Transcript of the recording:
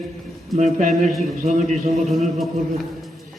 মানে প্রাইমারি শিক্ষক সমিতি সংগঠনের পক্ষ।